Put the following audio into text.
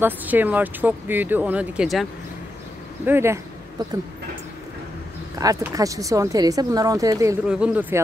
Çiçeğim var. Çok büyüdü. Onu dikeceğim. Böyle bakın. Artık kaçlısı 10 TL ise bunlar 10 TL değildir. Uygundur fiyat.